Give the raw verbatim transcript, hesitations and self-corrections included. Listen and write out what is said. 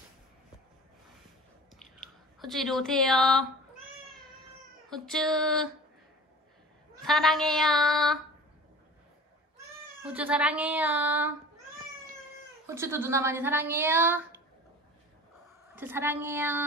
후추 이리 오세요. 후추 사랑해요. 후추 사랑해요. 후추도 누나 많이 사랑해요. 후추 사랑해요.